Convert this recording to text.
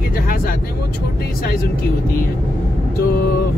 के जहाज़ आते हैं वो छोटी साइज़ उनकी होती है। तो।